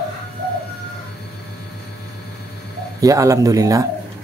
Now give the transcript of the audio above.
Ya alhamdulillah.